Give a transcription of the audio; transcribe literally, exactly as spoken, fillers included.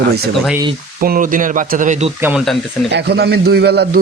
রয়েছে। তো ভাই, পনেরো দিনের বাচ্চাতে ভাই দুধ কেমন টানতেছেন? এখন আমি দুই বেলা।